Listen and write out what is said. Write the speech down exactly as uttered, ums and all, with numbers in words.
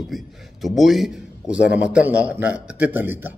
Toboyi kozala na matanga na tête ya l'État.